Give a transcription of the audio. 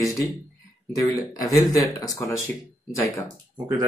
PhD, they will avail that scholarship JICA. Okay,